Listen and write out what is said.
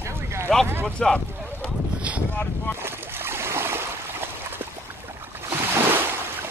Ralphie, what's up?